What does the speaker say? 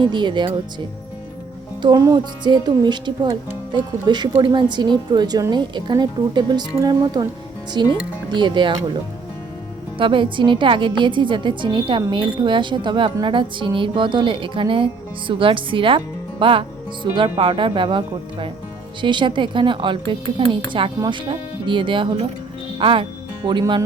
দিয়ে দেওয়া হচ্ছে। তরমুজ যেহেতু মিষ্টি ফল, তাই খুব বেশি পরিমাণ চিনির প্রয়োজন নেই। এখানে 2 টেবিল স্পুনের মতন চিনি দিয়ে দেওয়া হলো। তবে চিনিটা আগে দিয়েছি যাতে চিনিটা মেল্ট হয়ে আসে। তবে আপনারা চিনির বদলে এখানে সুগার সিরাপ বা সুগার পাউডার ব্যবহার করতে পারেন। সেই সাথে এখানে অল্প একটুখানি চাট মশলা দিয়ে দেওয়া হলো আর পরিমাণ।